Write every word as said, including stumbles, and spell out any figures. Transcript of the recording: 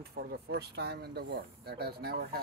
For the first time in the world. That has never happened.